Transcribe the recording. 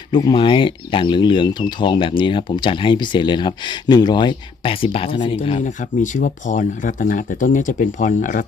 ลูกไม้ด่างเหลืองๆทองๆแบบนี้นะครับผมจัดให้พิเศษเลยนะครับ180 บาทเท่านั้นเองครับต้นนี้นะครับมีชื่อว่าพรรัตนะแต่ต้นนี้จะเป็นพรรั